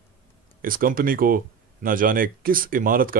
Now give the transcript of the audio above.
इस कंपनी को न जाने किस इमारत का।